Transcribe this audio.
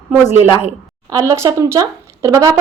मोजलेलं आहे. आलं लक्षात तुमच्या? तर बघा, आपण.